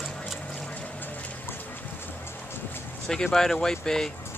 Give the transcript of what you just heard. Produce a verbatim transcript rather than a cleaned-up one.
Say goodbye to White Bay.